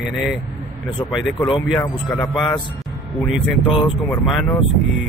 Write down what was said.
Viene en nuestro país de Colombia, buscar la paz, unirse en todos como hermanos y